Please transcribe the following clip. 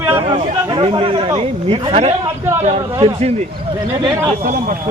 ఏం లేదు కానీ మీకు సరే తెలిసింది.